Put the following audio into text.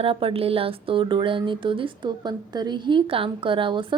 पडलेला असतो, डोळ्यांनी तो दिसतो, पण तरीही काम करावंसंच.